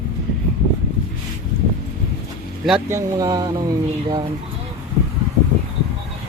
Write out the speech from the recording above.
Lahat yung mga ano dyan.